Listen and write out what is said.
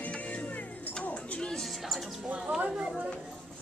Oh, jeez, he's got like a full.